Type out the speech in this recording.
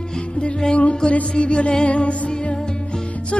De rencores y violencia.